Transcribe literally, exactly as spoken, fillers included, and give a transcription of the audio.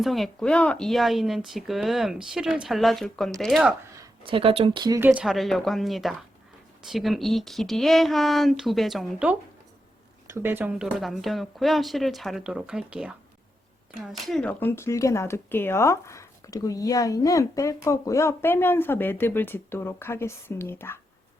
완성했고요. 이 아이는 지금 실을 잘라줄 건데요. 제가 좀 길게 자르려고 합니다. 지금 이 길이에 한 두 배 정도? 두 배 정도로 남겨놓고요. 실을 자르도록 할게요. 자, 실 여분 길게 놔둘게요. 그리고 이 아이는 뺄 거고요. 빼면서 매듭을 짓도록 하겠습니다.